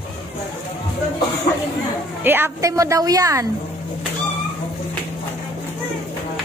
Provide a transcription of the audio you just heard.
I-arte mo daw yan.